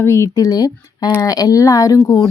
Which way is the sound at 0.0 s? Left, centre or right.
Left.